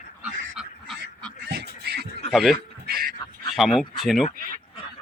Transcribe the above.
খাবে, শামুক ঝিনুক।